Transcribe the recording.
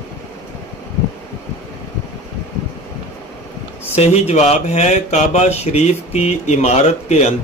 सही जवाब है काबा शरीफ की इमारत के अंदर।